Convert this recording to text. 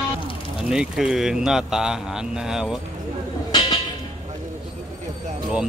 อันนี้คือหน้าตาอาหารนะฮะ รวม